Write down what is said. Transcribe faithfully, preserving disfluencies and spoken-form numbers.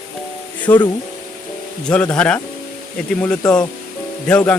সরু জলধারা। এটি মূলত দেওগাং।